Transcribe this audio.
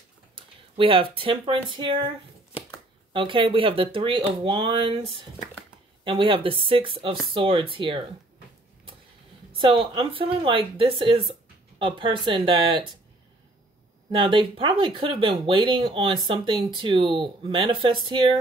We have Temperance here. Okay, we have the Three of Wands, and we have the Six of Swords here. So I'm feeling like this is a person that, now they probably could have been waiting on something to manifest here.